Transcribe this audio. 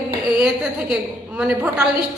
এতে থেকে মানে ভোটার লিস্ট।